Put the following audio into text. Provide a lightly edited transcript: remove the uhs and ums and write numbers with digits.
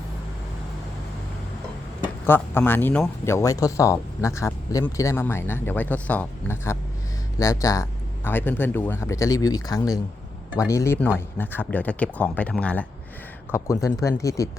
ก็ประมาณนี้เนาะเดี๋ยวไว้ทดสอบนะครับ เล่มที่ได้มาใหม่นะ เดี๋ยวไว้ทดสอบนะครับ แล้วจะเอาให้เพื่อนๆดูนะครับ เดี๋ยวจะรีวิวอีกครั้งหนึ่งวันนี้รีบหน่อยนะครับ เดี๋ยวจะเก็บของไปทำงานแล้ว ขอบคุณเพื่อนๆที่ติด